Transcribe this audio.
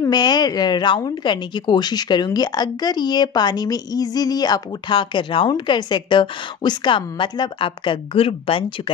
मैं राउंड करने की कोशिश करूँगी। अगर ये पानी में इजीली आप उठा कर राउंड कर सकते हो, उसका मतलब आपका गुड़ बन चुका।